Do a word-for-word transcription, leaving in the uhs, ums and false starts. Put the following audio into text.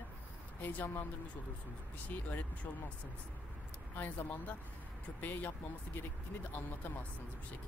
Heyecanlandırmış olursunuz. Bir şeyi öğretmiş olmazsınız. Aynı zamanda köpeğe yapmaması gerektiğini de anlatamazsınız bu şekilde.